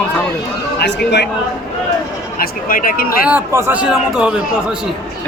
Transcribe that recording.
আজকে কয়টা কিনলেন? হ্যাঁ, 85-র মতো হবে, 85।